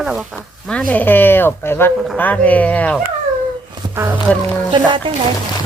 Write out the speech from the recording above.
แล้วบ่คะ มาแล้วไปวัดกับป้าแล้ว เพิ่น เพิ่นว่าจังไดค่ะ